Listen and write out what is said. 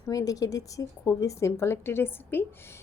দেখিয়ে দিচ্ছি খুবই সিম্পল একটি রেসিপি।